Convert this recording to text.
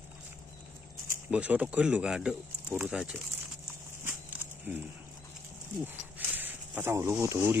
Mbok sotok ghâllu kadâ' buru tajâ. Patang lu foto.